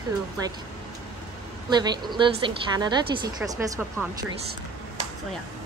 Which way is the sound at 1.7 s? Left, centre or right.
Centre.